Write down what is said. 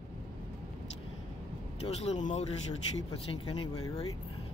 Those little motors are cheap, I think, anyway, right?